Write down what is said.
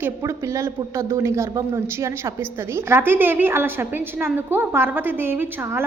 ఎప్పుడు పిల్లలు పుట్టొద్దు నీ గర్భం నుంచి అని శపిస్తుంది. రతీదేవి అలా శపించినందుకు పార్వతీదేవి చాలా